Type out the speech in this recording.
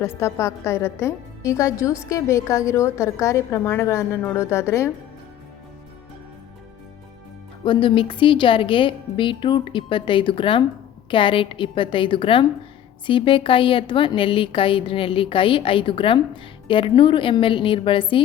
ಪ್ರಸ್ತಾಪ ಆಗ್ತಾ ಇರುತ್ತೆ. ಈಗ ಜ್ಯೂಸ್ಗೆ ಬೇಕಾಗಿರೋ ತರಕಾರಿ ಪ್ರಮಾಣಗಳನ್ನು ನೋಡೋದಾದರೆ, ಒಂದು ಮಿಕ್ಸಿ ಜಾರ್ಗೆ beetroot 25 gram, carrot 25 gram, ಸೀಬೆಕಾಯಿ ಅಥವಾ ನೆಲ್ಲಿಕಾಯಿ ಇದ್ರೆ ನೆಲ್ಲಿಕಾಯಿ 5 ಗ್ರಾಮ್, 200 ml ನೀರು ಬಳಸಿ.